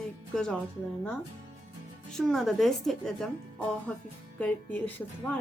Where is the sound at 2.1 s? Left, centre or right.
Centre.